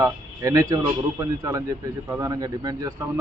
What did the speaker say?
ఎన్హెచ్ఎంలో రూపొందించాలని చెప్పేసి ప్రధానంగా డిమాండ్ చేస్తా ఉన్నాం.